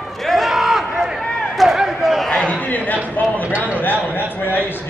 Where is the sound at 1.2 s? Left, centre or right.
Left.